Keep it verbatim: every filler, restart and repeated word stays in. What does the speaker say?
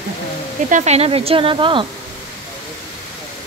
Cái ta phải nó phải cho nó bao.